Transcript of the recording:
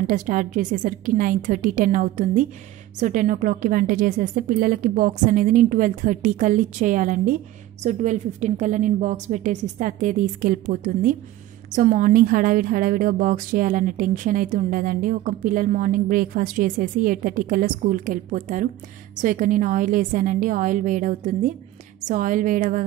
వంట స్టార్ట్ చేసేసరికి 9:30 10 అవుతుంది. సో 10 o'clockకి వంట చేసేస్తే పిల్లలకి బాక్స్ అనేది నేను 12:30 కల్లా ఇచ్చేయాలండి. సో 12:15 కల్లా నేను బాక్స్ పెట్టేసి ఇస్తే అత్తయ్య తీసుకెళ్ళిపోతుంది. సో మార్నింగ్ హడావిడిగా బాక్స్ చేయాలన్న టెన్షన్ అయితే ఉండదండి. ఒక పిల్లలు మార్నింగ్ బ్రేక్ఫాస్ట్ చేసేసి 8:30 కల్లా స్కూల్కి వెళ్ళిపోతారు. సో ఇక్కడ నేను ఆయిల్ వేసానండి, ఆయిల్ వేడవుతుంది. So oil వేడవగానే